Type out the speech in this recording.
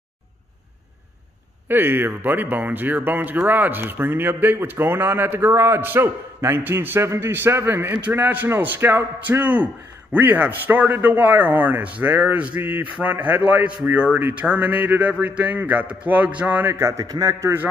Hey everybody, Bones here, Bones Garage, just bringing you update what's going on at the garage. So, 1977 International Scout 2. We have started the wire harness. There's the front headlights. We already terminated everything, got the plugs on it, got the connectors